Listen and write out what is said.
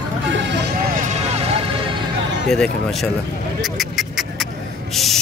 ये देखें माशाल्लाह।